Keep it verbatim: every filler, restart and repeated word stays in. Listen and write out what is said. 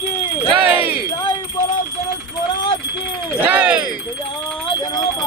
జై. జై బోలో గణేష్ మహారాజ్ కి జై. జయ.